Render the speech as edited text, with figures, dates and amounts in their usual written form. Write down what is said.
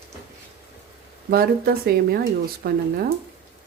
வறுத்த சேமியா யூஸ் பண்ணுங்கள்.